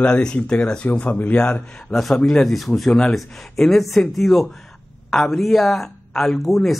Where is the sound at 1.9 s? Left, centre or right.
Centre.